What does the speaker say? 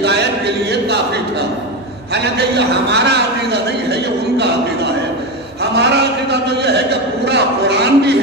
हिदायत के लिए काफ़ी था। हालांकि ये हमारा अकीदा नहीं है, ये उनका अकीदा है। हमारा अकीदा तो यह है कि पूरा कुरान भी।